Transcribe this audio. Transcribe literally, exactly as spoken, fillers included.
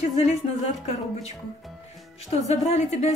Залезть назад в коробочку. Что, забрали тебя?